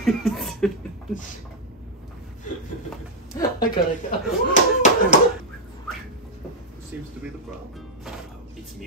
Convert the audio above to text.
I gotta go. What seems to be the problem? It's me.